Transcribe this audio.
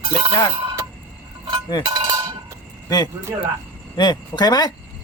เหล็กย่าง นี่ นี่ นี่ โอเคไหม